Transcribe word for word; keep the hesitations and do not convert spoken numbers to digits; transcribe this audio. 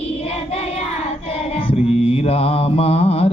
Srirama.